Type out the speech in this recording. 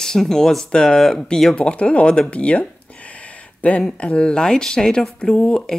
Was the beer bottle or the beer. Then a light shade of blue, a